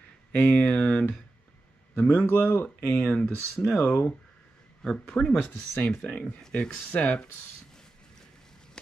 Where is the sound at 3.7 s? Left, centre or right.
Left.